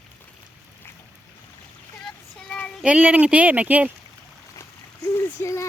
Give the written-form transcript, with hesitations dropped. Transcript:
Şurada şelale. Ellerini değme gel. Şelale.